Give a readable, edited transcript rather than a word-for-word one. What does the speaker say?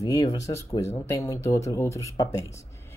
Vivo, essas coisas. Não tem muito outros papéis.